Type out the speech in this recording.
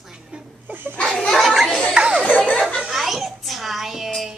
I'm tired.